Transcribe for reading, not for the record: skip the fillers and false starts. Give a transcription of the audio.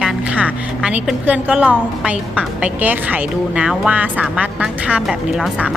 กันค่ะ อันนี้เพื่อนๆก็ลองไปปรับไปแก้ไขดูนะว่าสามารถตั้งค่าแบบนี้เราสามารถ